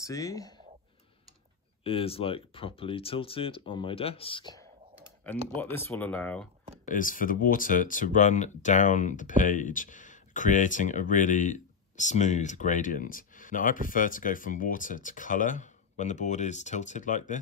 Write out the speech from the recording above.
See, is like properly tilted on my desk. And what this will allow is for the water to run down the page, creating a really smooth gradient. Now I prefer to go from water to colour when the board is tilted like this.